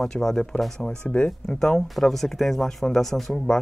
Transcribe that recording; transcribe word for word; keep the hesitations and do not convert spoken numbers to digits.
Ativar a depuração U S B. Então, para você que tem smartphone da Samsung, basta